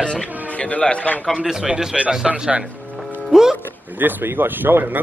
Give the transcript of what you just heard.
Get the lights. Come this way, the sun's shining. What? This way, you got to show them.